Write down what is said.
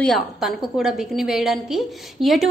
తనకు కూడా బికినీ వేయడానికి ఎటు.